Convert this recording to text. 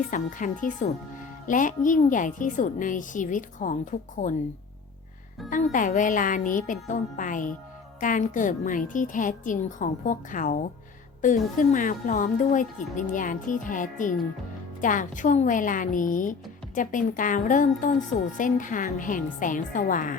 สำคัญที่สุด และยิ่งใหญ่ที่สุดในชีวิตของทุกคน ตั้งแต่เวลานี้เป็นต้นไป การเกิดใหม่ที่แท้จริงของพวกเขา ตื่นขึ้นมาพร้อมด้วยจิตวิญญาณที่แท้จริง จากช่วงเวลานี้จะเป็นการเริ่มต้นสู่เส้นทางแห่งแสงสว่าง